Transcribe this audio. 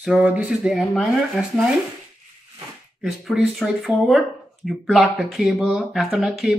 So this is the Antminer S9. It's pretty straightforward. You plug the cable, Ethernet cable.